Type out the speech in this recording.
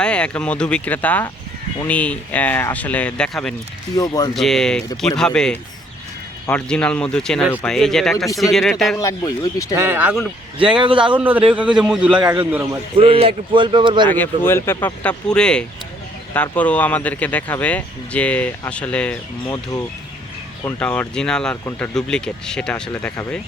একটা মধু বিক্রেতা, উনি আসলে দেখাবেন যে কিভাবে অরিজিনাল মধু চেনার উপায়। এই যেটা একটা সিগারেটের লাগবেই, ওই পিসটা। হ্যাঁ, আগুন যে কাগজ আগুন না ধরে ওই কাগজে মধু লাগে আগুন ধরে আমার। পুরো একটা ফুয়েল পেপার বাইরে আগে ফুয়েল পেপারটা পুড়ে তারপর ও আমাদেরকে দেখাবে যে আসলে মধু কোনটা অরিজিনাল আর কোনটা ডুপ্লিকেট, সেটা আসলে দেখাবে।